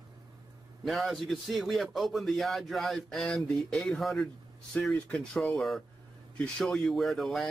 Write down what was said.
Now, as you can see, we have opened the iDrive and the 800 series controller to show you where the LAN